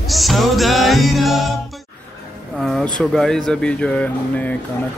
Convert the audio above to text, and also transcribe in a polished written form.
So guys अभी जो है हमने खाना।